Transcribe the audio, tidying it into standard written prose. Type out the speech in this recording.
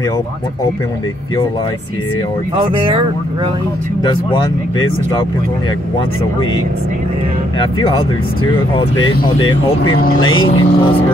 Open when they feel like it, or Oh, they're really? There's one business that opens only like once a week, Yeah. and a few others too. Or they open late and close.